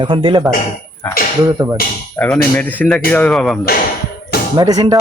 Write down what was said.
এখন দিলে বাড়বে, হ্যাঁ। দ্রুত বাড়বে। এখন এই মেডিসিনটা কীভাবে পাবো আমরা? মেডিসিনটা।